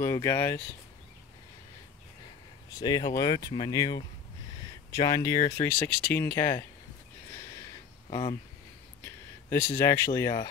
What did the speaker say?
Hello guys, say hello to my new John Deere 316K. This is actually a